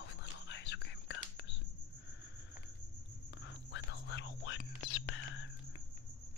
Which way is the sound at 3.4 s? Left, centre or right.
Left.